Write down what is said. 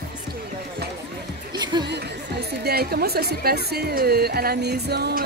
Parce que, bah, voilà, elle a mérité. Ah, c'est bien. Et comment ça s'est passé à la maison?